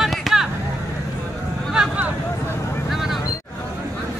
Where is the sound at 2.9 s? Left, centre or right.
Centre.